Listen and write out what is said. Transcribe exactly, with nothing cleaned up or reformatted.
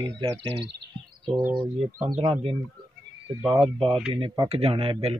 जाते हैं। तो ये पंद्रह दिन के बाद बाद इन्हें पक जाना है बिल्कुल।